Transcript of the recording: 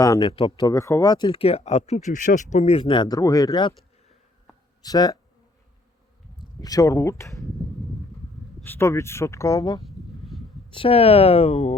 Тобто виховательки, а тут все споміжне. Другий ряд — це все рут 100%. Це